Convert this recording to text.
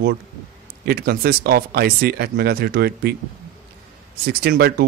Board. It consists of IC ATmega328P, 16 by 2